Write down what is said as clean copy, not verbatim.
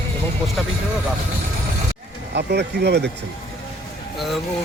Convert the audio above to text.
এবং পোস্ট অফিসেরও গাফিলতি। আপনারা কিভাবে দেখছেন?